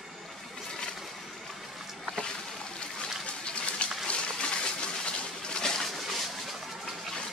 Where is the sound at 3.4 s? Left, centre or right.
Left.